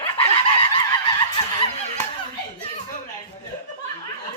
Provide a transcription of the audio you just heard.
एकदम.